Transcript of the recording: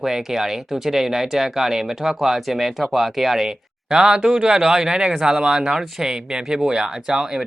ခွဲခဲ့ရတယ်။သူချစ်တဲ့ United ကနေမထွက်ခွာချင်ဘဲထွက်ခွာခဲ့ရတယ်။ဒါသူ့အတွက်တော့ United ကစားသမားနောက်တစ်ချိန်ပြန်ဖြစ်ဖို့ရာအကြောင်းအင်မ